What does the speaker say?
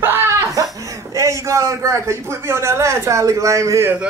Yeah, you going on the ground because you put me on that last time looking lame here. So.